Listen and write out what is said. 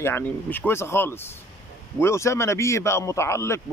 يعني مش كويسة خالص. وأسامة نبيه بقى متعلق.